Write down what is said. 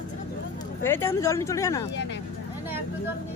এই তো এখন জল নিয়ে চলে যা না।